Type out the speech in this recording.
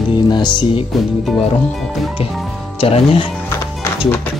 Beli nasi kuning di warung oke. Caranya cukup.